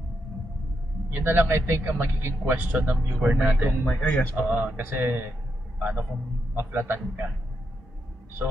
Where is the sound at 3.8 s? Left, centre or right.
Centre.